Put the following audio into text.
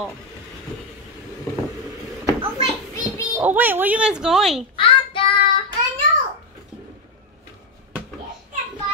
Oh wait, baby. Oh wait, where you guys going? I know.